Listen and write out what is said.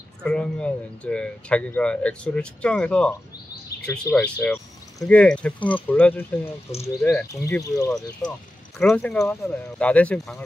그러면 이제 자기가 액수를 측정해서 줄 수가 있어요. 그게 제품을 골라주시는 분들의 동기부여가 돼서 그런 생각 하잖아요. 나 대신 방을